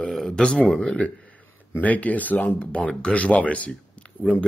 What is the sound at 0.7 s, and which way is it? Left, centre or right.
Speech, left.